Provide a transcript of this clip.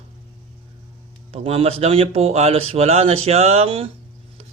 Pagmamasdan niyo po, halos wala na siyang